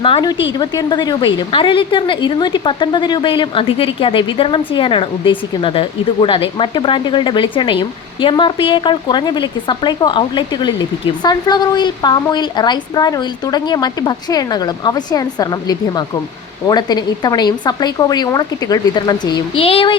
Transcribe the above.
429 രൂപയിലും അര ലിറ്ററിന് 219 രൂപയിലും അധികരിക്കാതെ വിതരണം ചെയ്യാനാണ് ഉദ്ദേശിക്കുന്നത്. ഇതുകൂടാതെ മറ്റ് ബ്രാൻഡുകളുടെ വെളിച്ചെണ്ണയും എംആർപിയേക്കാൾ കുറഞ്ഞ വിലയ്ക്ക് സപ്ലൈകോ ഔട്ട്ലെറ്റുകളിൽ ലഭിക്കും. Sunflower oil, palm oil, rice bran oil തുടങ്ങിയ മറ്റ് ഭക്ഷ്യ എണ്ണകളും ആവശ്യാനുസരണം ലഭ്യമാക്കും. ഓണത്തിന് ഇത്തവണയും സപ്ലൈകോ വഴി ഓണക്കിറ്റുകൾ വിതരണം ചെയ്യും. എഎവൈ.